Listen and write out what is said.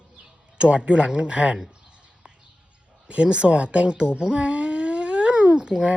จอดอยู่หลังฮ้าน เห็นซ้อแต่งตัวผู้งาม ผู้งา